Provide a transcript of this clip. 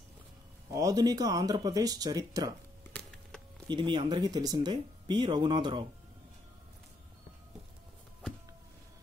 ఆధునిక ఆంధ్రప్రదేశ్ చరిత్ర, ఇది మీ అందరికీ తెలిసిందే, పి రఘునాథరావు.